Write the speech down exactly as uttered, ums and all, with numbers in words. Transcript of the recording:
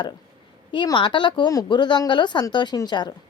ఈ మాటలకు ముగ్గురు దొంగలు సంతోషించారు.